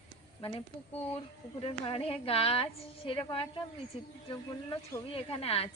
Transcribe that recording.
মানে পুকুর, পুকুরের পাড়ে গাছ, সেরকম একটা বিচিত্রপূর্ণ ছবি এখানে আছে।